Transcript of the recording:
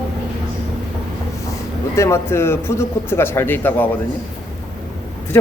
롯데마트 푸드코트가 잘 돼 있다고 하거든요.